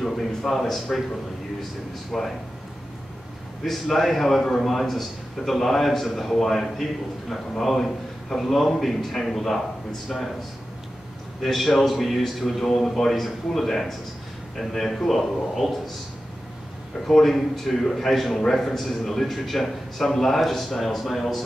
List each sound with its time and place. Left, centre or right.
0.0 s a man's voice: centre
2.1 s a man's voice: centre
3.6 s a man's voice: centre
11.4 s a man's voice: centre
17.1 s a man's voice: centre